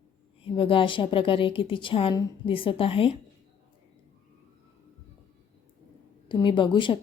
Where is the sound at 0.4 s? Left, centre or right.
Left.